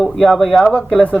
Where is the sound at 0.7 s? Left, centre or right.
Left.